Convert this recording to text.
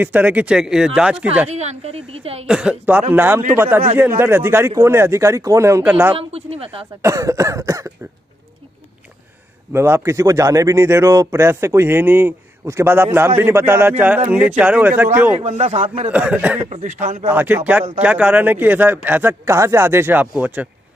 इस तरह की जांच की जाए। सारी जानकारी दी जाएगी। तो आप नाम तो बता दीजिए, अंदर अधिकारी कौन है, अधिकारी कौन है, उनका नाम। हम कुछ नहीं बता सकते। मैम आप किसी को जाने भी नहीं दे रहे हो, प्रेस से कोई है नहीं, उसके बाद आप नाम भी नहीं बताना नहीं चाह रहे हो, ऐसा क्यों? बंदा साथ में रहता है किसी भी प्रतिष्ठान पे। आखिर क्या कारण है कि ऐसा कहाँ से आदेश है आपको? अच्छा।